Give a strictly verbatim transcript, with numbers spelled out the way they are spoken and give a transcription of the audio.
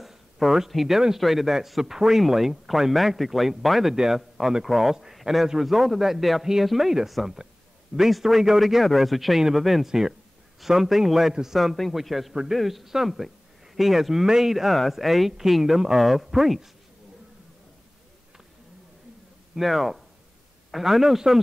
First, he demonstrated that supremely, climactically, by the death on the cross, and as a result of that death, he has made us something. These three go together as a chain of events here. Something led to something which has produced something. He has made us a kingdom of priests. Now, I know some